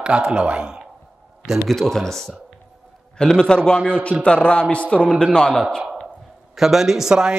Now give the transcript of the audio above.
አቃጥለው አየ። ደንግጦ ተነሳ። ህልም ተርጓሚዎችን ጠራ። ሚስጥሩ ምንድን ነው አላቸው። ከበኒ እስራኤል።